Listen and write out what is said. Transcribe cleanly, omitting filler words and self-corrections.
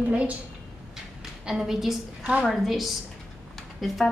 Plate, and we discover this. The